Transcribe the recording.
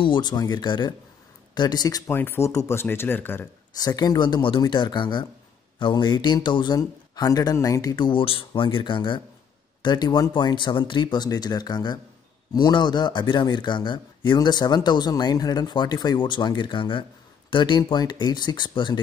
Votes வாங்கியிருக்காரு. 36.42% இருக்கார். Second வந்து மதுமிதா இருக்காங்க. அவங்க 18,192 ஓட்ஸ் வாங்கியிருக்காங்க. 31.73% இருக்காங்க. மூணாவதாக அபிராமி இருக்காங்க. இவங்க 7,945 ஓட்ஸ் வாங்கியிருக்காங்க. 13.86%